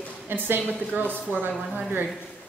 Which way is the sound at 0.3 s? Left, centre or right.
Right.